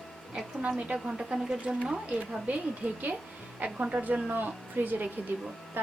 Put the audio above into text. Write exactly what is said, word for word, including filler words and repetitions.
এখন আমি এটা ঘন্টাখানেকের জন্য এভাবেই ঢেকে এক ঘন্টার জন্য ফ্রিজে রেখে দিব।